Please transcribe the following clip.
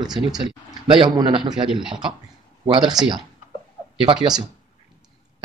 والثاني والثالث. ما يهمنا نحن في هذه الحلقة هو هذا الاختيار évacuation.